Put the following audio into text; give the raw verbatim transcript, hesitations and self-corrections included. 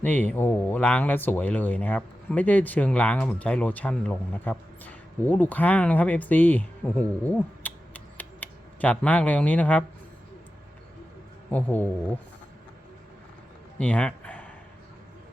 นี่โอ้โหล้างแล้วสวยเลยนะครับ ไม่ได้เชิงล้างครับผมใช้โลชั่นลงนะครับ โอ้โหดูข้างนะครับ FC โอ้โห จัดมากเลยตรงนี้นะครับ โอ้โห นี่ฮะ